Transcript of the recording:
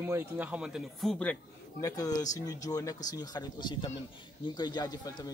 Mooy ki nga xamante ne fuub rek nekk suñu joo, nekk suñu xarit aussi tamit, ñu ngi koy jaajëfal tamit.